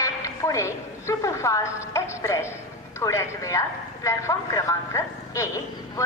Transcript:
Pune superfast express थोड्याच वेळात platform क्रमांक 1 वर.